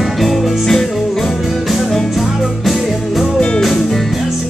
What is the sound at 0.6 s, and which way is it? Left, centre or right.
Music, centre.